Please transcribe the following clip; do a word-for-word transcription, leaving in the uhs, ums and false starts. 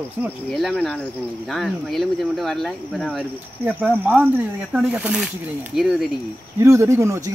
வருஷம் வச்சு எல்லாமே நாலு வருஷம் கழிச்சு தான். எலுமிச்சை மட்டும் வரல, இப்போ தான் வருது. இப்போ மாந்திரி எத்தனை அடிக்கு எத்தனை அடி வச்சுக்கிறீங்க? இருபது அடிக்கு. இருபது அடிக்கு ஒன்று வச்சு.